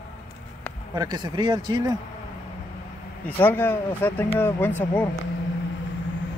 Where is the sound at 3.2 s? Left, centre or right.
Centre.